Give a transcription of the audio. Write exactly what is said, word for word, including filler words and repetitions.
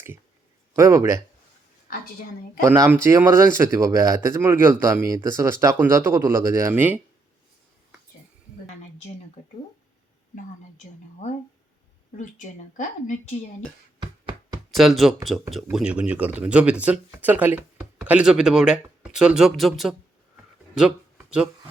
होय बाबड्या? आजी जाण आहे का? पण आमची इमर्जन्सी होती बाब्या, त्याच्यामुळे गेलतो आम्ही. तसं कसं टाकून जातो का तुला कधी आम्ही? नाना जनकटू नाना जन होय रुच्च नका नुच्ची जानी. चल झोप झोप झोप, गुंजी गुंजी करतो मी. झोप इथं, चल चल खाली खाली झोप इथं बाबड्या. चल झोप झोप झोप झोप झोप.